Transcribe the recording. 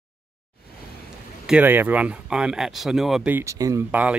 G'day everyone, I'm at Sanur Beach in Bali,